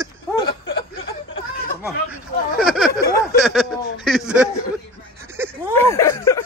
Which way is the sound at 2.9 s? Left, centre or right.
Left.